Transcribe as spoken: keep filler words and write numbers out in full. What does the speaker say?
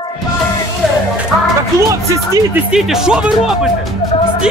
Та хлопці, стійте, стійте, що ви робите?